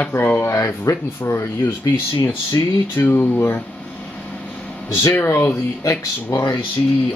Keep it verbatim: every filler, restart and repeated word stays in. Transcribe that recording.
Macro I've written for U S B C N C to uh, zero the X Y Z.